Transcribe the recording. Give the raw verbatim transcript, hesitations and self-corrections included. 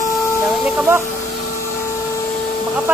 Gamit ni kabok. Makapal.